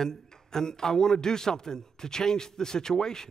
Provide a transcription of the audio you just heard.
And I want to do something to change the situation.